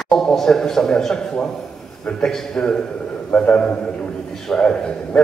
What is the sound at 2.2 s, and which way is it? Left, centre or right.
A man's voice, centre.